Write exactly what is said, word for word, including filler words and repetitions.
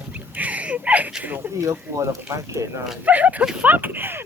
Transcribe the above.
หลวงพี่ก็กลัวหรอกไม้เขนอะไร What the fuck?